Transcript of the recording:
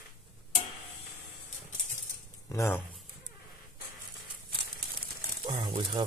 Now we have